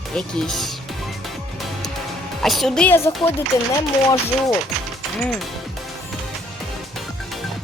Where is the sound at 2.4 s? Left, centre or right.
Centre.